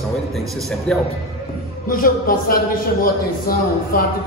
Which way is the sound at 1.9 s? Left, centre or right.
Left.